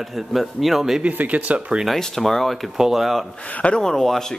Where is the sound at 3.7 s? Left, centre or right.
Centre.